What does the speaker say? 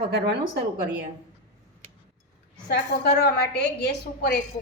વઘારવાનું શરૂ કરીએ. શાક વઘારવા માટે ગેસ ઉપર એક